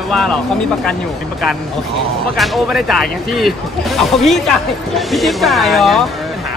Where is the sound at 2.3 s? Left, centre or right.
Centre.